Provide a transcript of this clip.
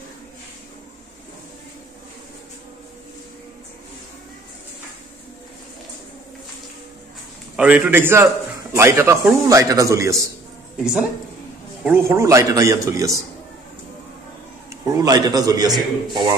আৰু এইটো দেখিছা, লাইট এটা, সৰু লাইট এটা জ্বলি আছে, দেখিছানে? সৰু সৰু লাইট এটা ইয়াত জ্বলি আছে, সৰু লাইট এটা জ্বলি আছে, পাৱাৰ।